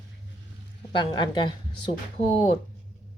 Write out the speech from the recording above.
บางอันก็สุกโพด